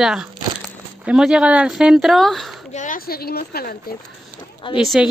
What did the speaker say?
Hemos llegado al centro. Y ahora seguimos para adelante. Y seguimos.